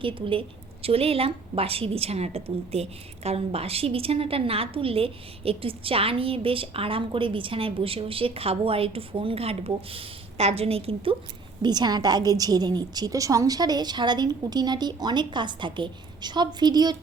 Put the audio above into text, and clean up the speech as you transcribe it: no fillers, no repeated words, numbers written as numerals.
তুলে চলে এলাম বাসি বিছানাটা তুলতে, কারণ বাসি বিছানাটা না তুললে একটু চা নিয়ে বেশ আরাম করে বিছানায় বসে বসে খাবো আর একটু ফোন ঘাঁটবো, তার জন্যে কিন্তু বিছানাটা আগে ঝেড়ে নিচ্ছি। তো সংসারে সারাদিন কুটিনাটি অনেক কাজ থাকে, সব ভিডিও।